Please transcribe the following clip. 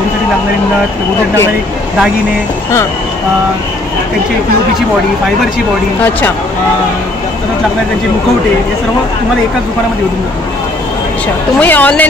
साठी लागणारे नथ, लगोरीसाठी लागणारे दागिने, त्यांची POPची बॉडी, फायबरची बॉडी, तसंच लागणारे त्यांचे मुखवटे, हे सर्व तुम्हाला एकाच दुकानामध्ये भेटून जातं. अच्छा, तुम्ही ऑनलाईन.